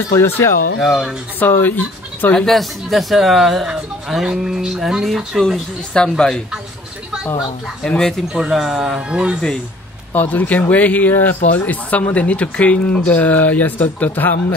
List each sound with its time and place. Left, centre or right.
0.2 s speech: left
0.7 s speech: centre
1.4 s speech: left
2.4 s speech: centre
7.9 s speech: centre
8.3 s speech: centre
10.1 s speech: left